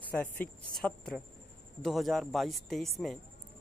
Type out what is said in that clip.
शैक्षिक सत्र 2022-23 में।